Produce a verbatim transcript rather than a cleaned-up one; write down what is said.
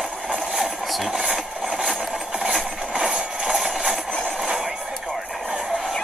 See?